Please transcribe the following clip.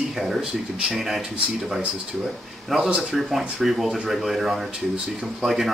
Header, so you can chain I2C devices to it. It also has a 3.3 voltage regulator on there too, so you can plug in